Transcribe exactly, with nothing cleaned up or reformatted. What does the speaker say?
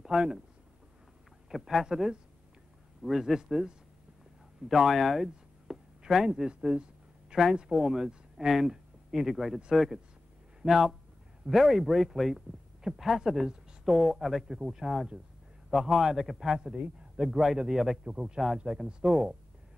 Components: capacitors, resistors, diodes, transistors, transformers and integrated circuits. Now, very briefly, capacitors store electrical charges. The higher the capacity, the greater the electrical charge they can store.